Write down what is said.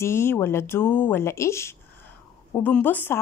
Die ولا du ولا ich. وبنبص.